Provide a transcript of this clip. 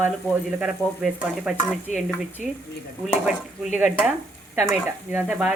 జీలకర్ర పోపు వేసుకోండి. పచ్చిమిర్చి, ఎండుమిర్చి, ఉల్లిగడ్డ, టమాటా ఇదంతా బాగా.